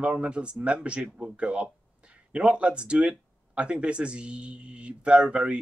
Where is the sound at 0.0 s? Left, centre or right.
Centre.